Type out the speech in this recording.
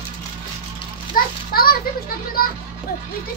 بس بابا.